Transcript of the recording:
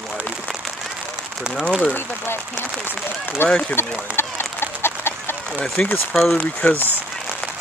White, but now they're The Black Panthers again. Black and white. And I think it's probably because